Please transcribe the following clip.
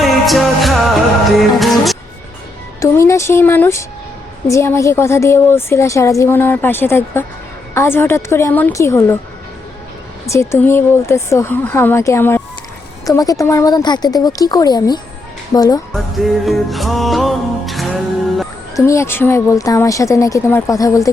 তুমি না সেই মানুষ যে আমাকে কথা দিয়ে বলছিলা সারা জীবন আমার পাশে থাকবা? আজ হঠাৎ করে এমন কি হলো যে তুমি বলতেছো আমাকে আমার তোমাকে তোমার মতন থাকতে দেবো কি করে আমি, বলো? তুমি এক সময় বলতা আমার সাথে নাকি তোমার কথা বলতে।